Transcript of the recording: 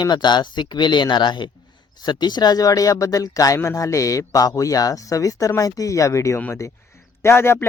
सिनेमाचा सिक्वेल येणार आहे. सतीश राजवाडे याबद्दल काय म्हणाले, पाहूया सविस्तर माहिती या व्हिडिओमध्ये. त्याआधी आपल्या